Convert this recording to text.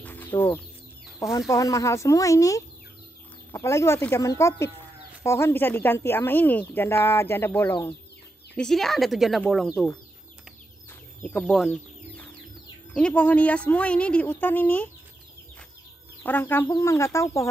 Tuh, pohon-pohon mahal semua ini. Apalagi waktu zaman Covid, pohon bisa diganti sama ini, janda bolong. Di sini ada tuh janda bolong tuh. Di kebun. Ini pohon hias semua ini di hutan ini. Orang kampung mah nggak tahu pohon.